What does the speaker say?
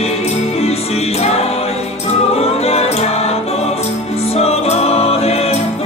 И сияй, Свободы.